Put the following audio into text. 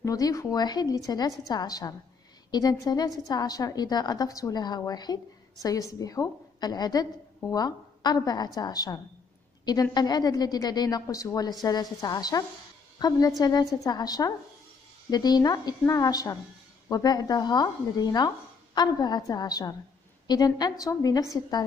نضيف 1 ل13. إذا 13 إذا أضفت لها 1 سيصبح العدد هو 14. إذا العدد الذي لدينا قلت هو 13، قبل 13 لدينا 12، وبعدها لدينا 14. إذا أنتم بنفس الطريقة.